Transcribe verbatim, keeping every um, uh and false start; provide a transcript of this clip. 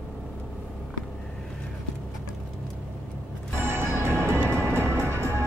(no speech)